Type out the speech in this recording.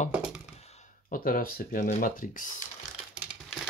O, teraz wsypiemy Matrix.